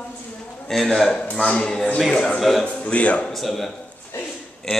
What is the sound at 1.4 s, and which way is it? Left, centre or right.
A man's voice, left.